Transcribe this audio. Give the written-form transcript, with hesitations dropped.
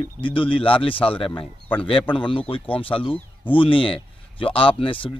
दीदोली लारली साल रे में, पण वे पण वणनु कोई काम चालू वो नहीं है। जो आपने सब।